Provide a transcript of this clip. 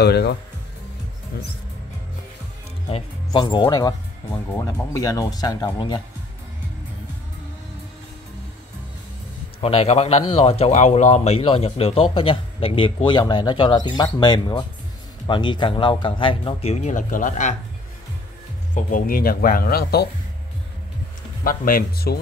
Đây các bác. Đấy, vân gỗ này các bác, vân gỗ này bóng piano sang trọng luôn nha. Con này các bác đánh lo châu Âu, lo Mỹ, lo Nhật đều tốt đó nha. Đặc biệt của dòng này nó cho ra tiếng bass mềm các bác. Và nghi càng lâu càng hay, nó kiểu như là Class A. Phục vụ nghe nhạc vàng rất là tốt. Bass mềm xuống.